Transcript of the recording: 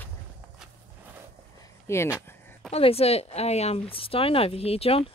Yeah, no. Oh, there's a stone over here, John.